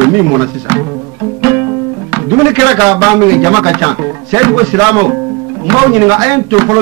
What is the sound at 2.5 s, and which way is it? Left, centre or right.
Speech, right.